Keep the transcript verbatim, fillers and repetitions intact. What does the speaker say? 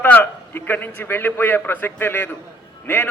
ఇక్కడి నుంచి వెళ్ళిపోయే ప్రసక్తే లేదు. నేను.